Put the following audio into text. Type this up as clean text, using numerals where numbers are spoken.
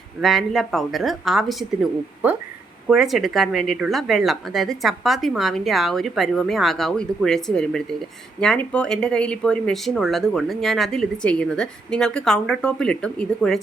Vanilla powder, ആവശ്യത്തിന് ഉപ്പ്, കുഴച്ചെടുക്കാൻ വേണ്ടിയിട്ടുള്ള വെള്ളം. അതായത് ചപ്പാത്തി മാവിന്റെ ആ ഒരു പരുവമേ ആകാവൂ ഇത് കുഴച്ച് വരുമ്പോഴത്തേക്ക്. ഞാനിപ്പോൾ എന്റെ കയ്യിലിപ്പോൾ ഒരു മെഷീൻ ഉള്ളത് കൊണ്ട് ഞാൻ അതിലിത് ചെയ്യുന്നത്. നിങ്ങൾക്ക് കൗണ്ടർ ടോപ്പിലിട്ടും ഇത് കുഴച്ചെടുക്കാം.